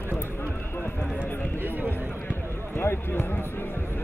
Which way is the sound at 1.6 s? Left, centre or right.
Right.